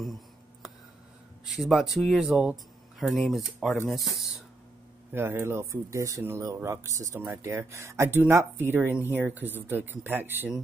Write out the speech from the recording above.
She's about 2 years old. Her name is Artimis. We got her little food dish and a little rock system right there. I do not feed her in here because of the compaction.